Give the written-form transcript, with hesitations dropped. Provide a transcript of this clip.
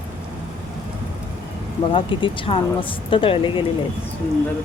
बघा किती छान मस्त तळले गेलेले आहेत. सुंदर.